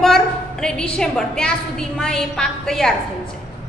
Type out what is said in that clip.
અને ડિસેમ્બર ત્યાં સુધીમાં એ પાક તૈયાર થઈ જાય.